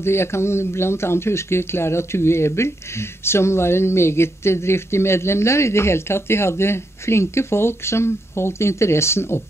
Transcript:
Jeg kan blant annet huske Klara Thue Ebel, som var en meget driftig medlem der. I det hele tatt, de hadde flinke folk som holdt interessen oppe.